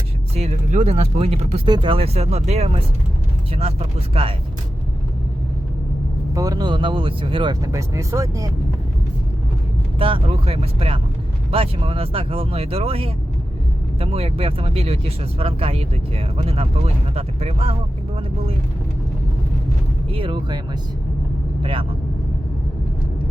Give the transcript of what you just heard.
Ці люди нас повинні пропустити, але все одно дивимось, чи нас пропускають. Повернули на вулицю Героїв Небесної Сотні та рухаємось прямо. Бачимо на знак головної дороги, тому якби автомобілі ті, що з Франка їдуть, вони нам повинні надати перевагу, якби вони були. І рухаємось прямо.